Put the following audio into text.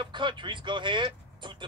Of countries, go ahead. To